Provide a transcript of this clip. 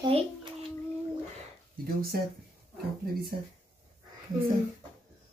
Okay. You go set. Go play with set. Go set.